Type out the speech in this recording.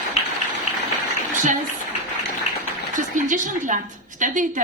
Przez 50 lat, wtedy i teraz,